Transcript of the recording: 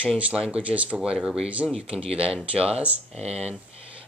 Change languages for whatever reason, you can do that in JAWS. And